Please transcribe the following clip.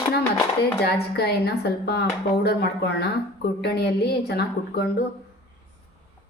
ಮತ್ತು ಜಾಜಿಕಾಯಿನ ಸ್ವಲ್ಪ ಪೌಡರ್ ಮಾಡ್ಕೊಳ್ಳೋಣ. ಕುಟ್ಟಣಿಯಲ್ಲಿ ಚೆನ್ನಾಗಿ ಕುಟ್ಕೊಂಡು.